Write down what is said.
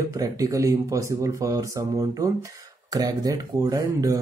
Practically impossible for someone to crack that code and